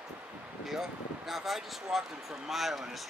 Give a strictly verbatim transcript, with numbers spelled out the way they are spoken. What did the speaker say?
Heel. Now if I just walked him for a mile in his